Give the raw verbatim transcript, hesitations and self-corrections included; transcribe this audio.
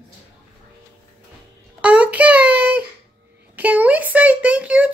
Okay. Can we say thank you?